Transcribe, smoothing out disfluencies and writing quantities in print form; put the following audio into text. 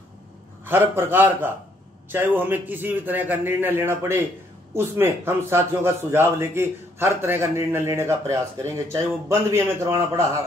हर प्रकार का, चाहे वो हमें किसी भी तरह का निर्णय लेना पड़े, उसमें हम साथियों का सुझाव लेके हर तरह का निर्णय लेने का प्रयास करेंगे, चाहे वो बंद भी हमें करवाना पड़ा।